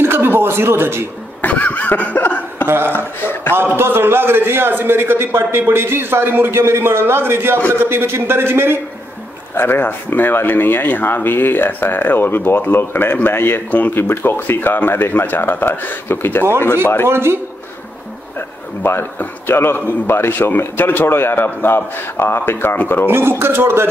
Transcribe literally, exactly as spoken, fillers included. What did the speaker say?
इनका भी बवासीर हो जा जी। आप तो सुन लाग रहे जी, यहाँ से मेरी कति पार्टी पड़ी जी, सारी मुर्गियां मेरी मरण लाग रही जी, आपने कति भी चिंता नहीं जी मेरी। अरे हंसने वाली नहीं है, यहाँ भी ऐसा है और भी बहुत लोग खड़े हैं। मैं ये खून की बिटकॉक्सी का मैं देखना चाह रहा था क्योंकि जैसे कि कौन जी बारिश कौन जी? बार, चलो बारिशों में, चलो छोड़ो यार, आप आप आप एक काम करो। न्यू कुकर छोड़।